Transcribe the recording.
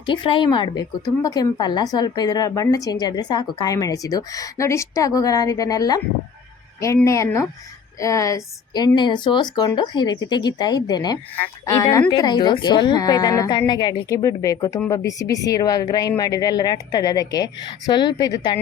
Fry ಮಾಡಬೇಕು. ತುಂಬ ಕೆಂಪಲ್ಲ, ಸ್ವಲ್ಪ ಇದರ ಬಣ್ಣ ಚೇಂಜ್ ಆದರೆ ಸಾಕು ಕಾಯಿ ಮೆಣಸಿದು. ನೋಡಿ, ಇಷ್ಟಾಗುವಾಗ ನಾನು ಇದನ್ನೆಲ್ಲ ಎಣ್ಣೆ ಸೋಸ್ಕೊಂಡು ಈ ರೀತಿ ತೆಗಿತಾ ಇದ್ದೇನೆ. ಇದನ್ನು ತೆಗೆದು ಸ್ವಲ್ಪ ಇದನ್ನು ತಣ್ಣಗೆ ಆಗಲಿಕ್ಕೆ ಬಿಡಬೇಕು. ತುಂಬ ಬಿಸಿ ಬಿಸಿ ಇರುವಾಗ ಗ್ರೈಂಡ್ ಮಾಡಿದರೆ ಎಲ್ಲ ರಟ್ತದೆ. ಅದಕ್ಕೆ ಸ್ವಲ್ಪ ಇದು ತಣ್ಣ.